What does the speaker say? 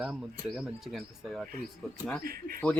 ముద్దుగా మంచిగా అనిపిస్తుంది కాబట్టి తీసుకొచ్చిన. పూజ.